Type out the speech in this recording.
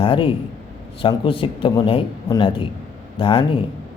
దారి సంకుచితమునై ఉన్నది. దాని.